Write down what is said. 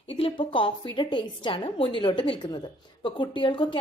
ഇതിലിപ്പോൾ കോഫിയുടെ ടേസ്റ്റാണ് മുന്നിലോട്ട് നിൽക്കുന്നത്. ഇപ്പോൾ കുട്ടികൾക്കൊക്കെ.